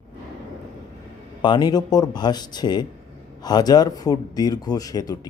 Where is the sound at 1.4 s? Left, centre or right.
Centre.